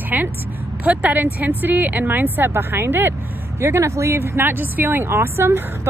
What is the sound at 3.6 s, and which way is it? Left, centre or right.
Speech, right.